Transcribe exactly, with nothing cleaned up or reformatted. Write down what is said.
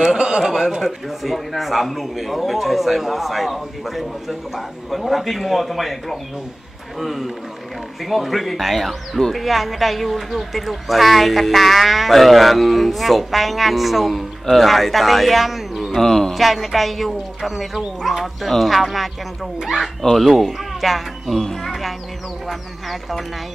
สามลูกนี่ไม่ใช่ใส่มอไซค์มันต้อง โอ้ติงงอทำไมอย่างกล้องนู อืม ติงงอพลิก ไหนอ่ะลูก ยายไม่ได้อยู่อยู่แต่ลูกชายกับตา ไปงานศพ ไปงานศพ เออ ยาย ตะ ตาย เรียม เออ ยายไม่ได้อยู่ก็ไม่รู้เนาะตื่นเช้ามาจังรู้นะ เออลูก จ้ะ อืม ยายไม่รู้ว่ามันหายตอนไหน